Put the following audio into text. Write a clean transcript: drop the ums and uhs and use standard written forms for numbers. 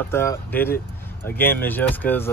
Out, did it. Again, Miss Jessica is